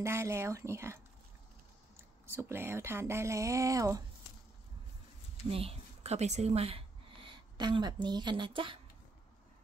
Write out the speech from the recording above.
ได้แล้วนี่ค่ะ สุกแล้วทานได้แล้ว นี่เขาไปซื้อมา ตั้งแบบนี้กันนะจ๊ะ